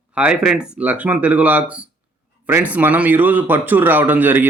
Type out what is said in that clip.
Hi friends, Lakshman Telugu vlogs. Friends, మనం ఈరోజు పర్చూరు రావడం జరిగింది.